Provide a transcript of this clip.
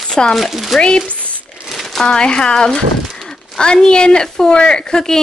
Some grapes. I have onion for cooking.